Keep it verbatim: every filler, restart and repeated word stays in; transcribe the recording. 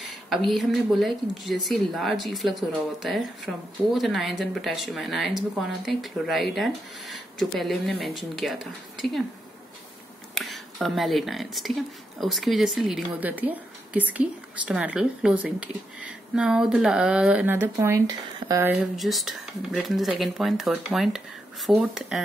अब ये हमने बोला है कि जैसे लार्ज इफ्लक्स हो रहा होता है from both anions and potassium. Anions में कौन आते हैं? क्लोराइड एंड जो पहले हमने मेंशन किया था, ठीक है, मैलेट आयंस, ठीक है, उसकी वजह से लीडिंग हो जाती है किसकी? स्टोमेटल क्लोजिंग की। Now the uh, another point, I have just written the second point, third point, fourth.